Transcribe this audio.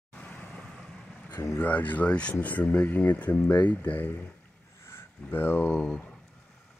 Congratulations for making it to May Day. Bell.